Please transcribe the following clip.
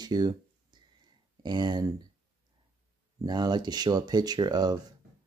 And now I'd like to show a picture of